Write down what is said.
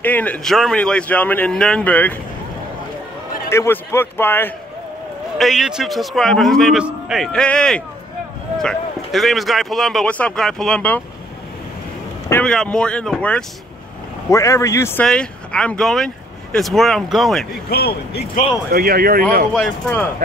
In Germany, ladies and gentlemen, in Nuremberg. It was booked by a YouTube subscriber. His name is, hey, hey, hey. Sorry. His name is Guy Palumbo. What's up, Guy Palumbo? And we got more in the works. Wherever you say I'm going, it's where I'm going. He going, he going. Oh yeah, you already know. All the way from.